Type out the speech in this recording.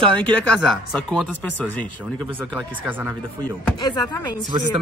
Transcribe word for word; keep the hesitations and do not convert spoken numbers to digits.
Ela nem queria casar, só com outras pessoas, gente. A única pessoa que ela quis casar na vida fui eu. Exatamente. Se vocês também